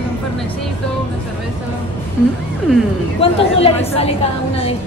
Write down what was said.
Un fernecito, una cerveza. ¿Cuántos dólares sale cada una de estas?